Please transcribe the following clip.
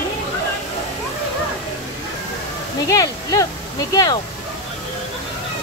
Miguel, look, Miguel.